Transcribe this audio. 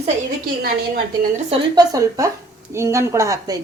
ಇದಕ್ಕೆ ಈಗ ನಾನು ಏನು ಮಾಡ್ತೀನಿ ಅಂದರೆ ಸ್ವಲ್ಪ ಸ್ವಲ್ಪ ಇಂಗನ್ನು ಕೂಡ ಹಾಕ್ತಾ ಇದ್ದೀನಿ.